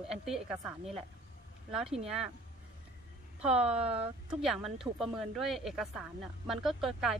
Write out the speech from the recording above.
แอนตี้เอกสารนี่แหละ แล้วทีเนี้ย พอทุกอย่างมันถูกประเมินด้วยเอกสารน่ะมันก็กลาย